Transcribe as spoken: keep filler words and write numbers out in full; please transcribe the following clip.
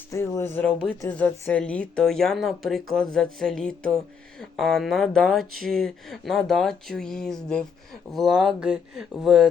Встигли зробити за це літо. Я, наприклад, за це літо а, на дачі, на дачу їздив, в лаги, в.